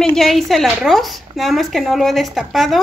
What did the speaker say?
Ya hice el arroz, nada más que no lo he destapado.